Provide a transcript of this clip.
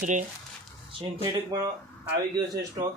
Synthetic પણ આવી ગયો છે સ્ટોક.